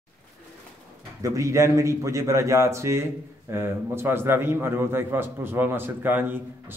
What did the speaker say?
Dobrý den, milí Poděbraďáci, moc vás zdravím a dovolte, abych vás pozval na setkání s